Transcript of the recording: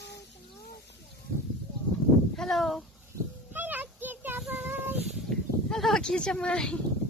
Hello. Hello, Kisame.